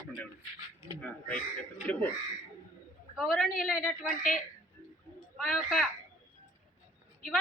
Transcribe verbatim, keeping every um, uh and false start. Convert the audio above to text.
చెప్పు. గౌరవనీయులైనటువంటి మా యొక్క యువ.